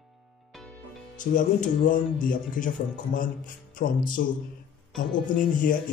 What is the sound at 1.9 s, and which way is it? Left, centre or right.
Speech, left.